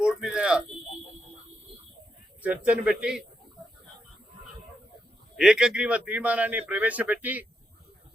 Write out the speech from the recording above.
Board మీద చర్చను పెట్టి ఏకగ్రీవ తీర్మానాన్ని ప్రవేశపెట్టి.